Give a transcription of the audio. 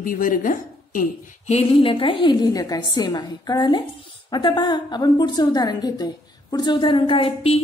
B वर्ग ए. हे लिहिलं काय, हे लिहिलं काय, सेम आहे. कळालंय? आता पहा, आपण पुढचं उदाहरण घेतोय. पुढचं उदाहरण काय? पी.